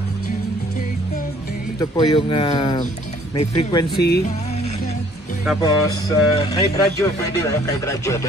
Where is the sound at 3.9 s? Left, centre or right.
Left.